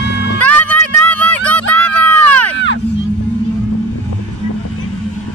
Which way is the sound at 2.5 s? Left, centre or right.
Left.